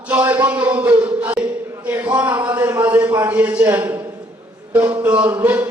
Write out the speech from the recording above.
জয় বঙ্গবন্ধু। এখন আমাদের মাঝে পাঠিয়েছেন ডক্টর।